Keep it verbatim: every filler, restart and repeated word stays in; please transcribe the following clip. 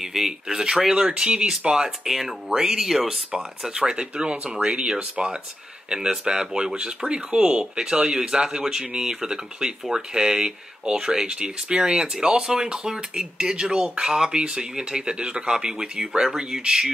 V. There's a trailer, T V spots, and radio spots. That's right, they threw on some radio spots in this bad boy, which is pretty cool. They tell you exactly what you need for the complete four K Ultra H D experience. It also includes a digital copy, so you can take that digital copy with you wherever you choose.